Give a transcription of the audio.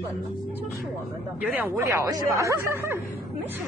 就是我们的。有点无聊是吧？没什么。